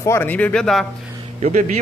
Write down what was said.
Fora, nem beber dá. Eu bebi.